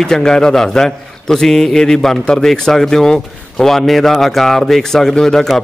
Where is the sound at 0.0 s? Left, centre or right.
Centre.